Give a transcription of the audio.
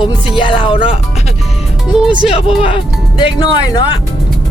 มเสียเราเนาะ หมู่เชื่อบ่ว่าเด็กน้อยเนาะ